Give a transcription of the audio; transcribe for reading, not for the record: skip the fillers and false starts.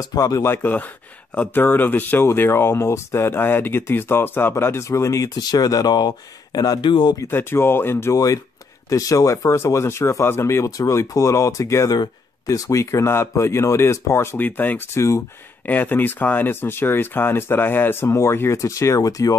Probably like a third of the show there almost that I had to get these thoughts out, but I just really need to share that all. And I do hope that you all enjoyed the show. At first, I wasn't sure if I was going to be able to really pull it all together this week or not, but you know, it is partially thanks to Anthony's kindness and Sherry's kindness that I had some more here to share with you all.